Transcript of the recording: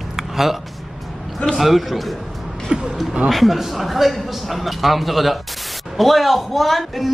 هذا وشو؟ هذا متى غداء؟ والله يا اخوان.